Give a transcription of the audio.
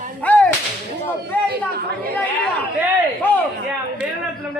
ஏய், உங்க பேர் என்ன சொன்னீங்களா இல்லையா? டேய், என் பேர் என்ன சொல்ல?